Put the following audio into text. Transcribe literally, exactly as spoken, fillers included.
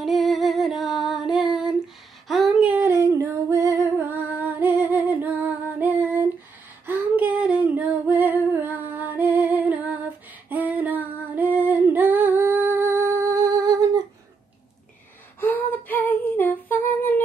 And on and I'm getting nowhere, on and on and I'm getting nowhere, on and off and on and on. All the pain I find the